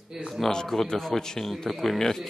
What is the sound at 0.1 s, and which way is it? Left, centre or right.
Speech, centre.